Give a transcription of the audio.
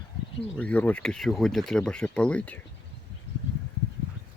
Огірочки сьогодні треба ще полити.